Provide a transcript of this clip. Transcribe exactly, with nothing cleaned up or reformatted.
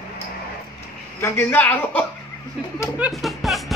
ยังกินได้ลูก